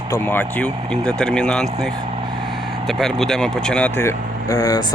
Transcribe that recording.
Томатів індетермінантних. Тепер будемо починати.